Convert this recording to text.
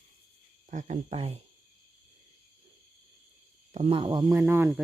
พากันไป ป้าเมาว่าเมือนอนก็